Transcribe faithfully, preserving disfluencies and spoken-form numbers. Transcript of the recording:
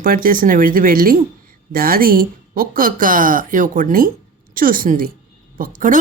ఏర్పాటు చేసిన విడిది వెళ్ళి దాది ఒక్కొక్క యువకుడిని చూసింది. ఒక్కడూ.